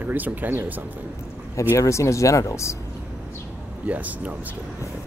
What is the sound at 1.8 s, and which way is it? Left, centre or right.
Speech, left.